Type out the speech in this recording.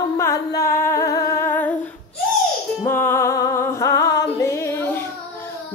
My life, mommy.